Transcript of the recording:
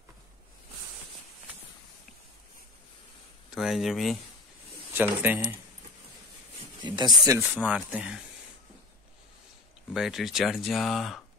तो गाइस अभी चलते हैं, सीधा सेल्फ मारते हैं, बैटरी चढ़ जा।